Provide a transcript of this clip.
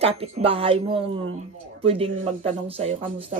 Kapitbahay mo pwedeng magtanong sa'yo, kamusta.